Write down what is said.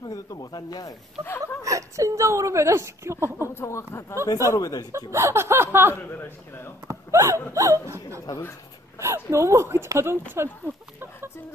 쇼핑에서 또 뭐 샀냐? 친정으로 배달시켜. 너무 정확하다. 회사로 배달시키고. 자동차를 배달시키나요? 자동차. 너무 자동차도.